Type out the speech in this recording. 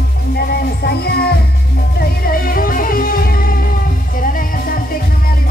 Neneng sayang, deui deui. Si Neneng cantik.